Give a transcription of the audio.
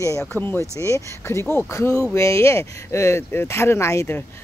근무지. 그리고 그 외에 다른 아이들.